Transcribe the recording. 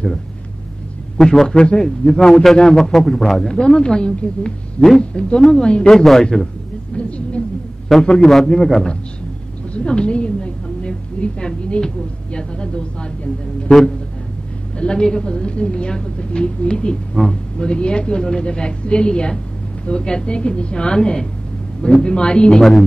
सिर्फ कुछ वक्फे से जितना ऊंचा जाए वक्फा कुछ बढ़ा जाए। दोनों दवाइयों के जी, दोनों दवाइयों, एक दवाई सिर्फ, सल्फर की बात नहीं मैं कर रहा। हमने पूरी फैमिली ने ये कोर्स किया था 2 साल के अंदर अंदर। फिर अल्लाह मियां के फजल से मियाँ को तकलीफ हुई थी, मगर यह है कि उन्होंने जब एक्सरे लिया तो वो कहते हैं कि निशान है मगर बीमारी नहीं।